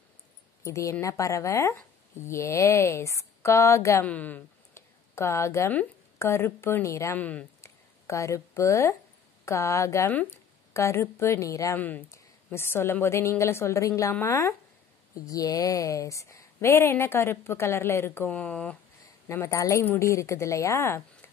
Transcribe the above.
இது என்ன பறவை? எஸ், காகம். காகம் கருப்பு நிறம். கருப்பு காகம் கருப்பு நிறம். மிஸ் சொல்லும் போதே நீங்களும் சொல்றீங்களாமா? எஸ். வேற என்ன கருப்பு கலர்ல இருக்கும்? நம்ம தலைமுடி இருக்குது இல்லையா?